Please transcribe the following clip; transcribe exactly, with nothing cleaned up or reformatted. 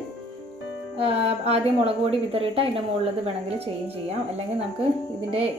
ആദ്യം മുളക് പൊടി വിതറിയിട്ട് അതിന്റെ മുകളിലത് വേണമെങ്കിൽ ചേഞ്ച് ചെയ്യാം. അല്ലെങ്കിൽ നമുക്ക് ഇതിന്റെ